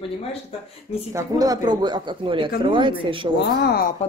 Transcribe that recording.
Понимаешь, это не сетевой. Так, ну давай пробуй, окно ли открывается еще. Вау.